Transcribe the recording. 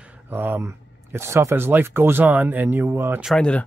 It's tough as life goes on and you trying to